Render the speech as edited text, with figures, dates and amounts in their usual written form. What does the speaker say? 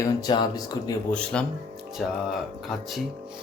এখন চা বিস্কুট নিয়ে বসলাম, চা খাচ্ছি।